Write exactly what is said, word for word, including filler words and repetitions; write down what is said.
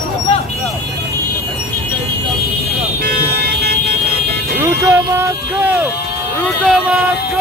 Ruto must go! Ruto must go!